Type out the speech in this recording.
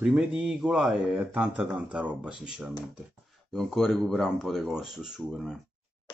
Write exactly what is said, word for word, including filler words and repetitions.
Prima edicola e tanta tanta roba, sinceramente. Devo ancora recuperare un po' di cose su Superman.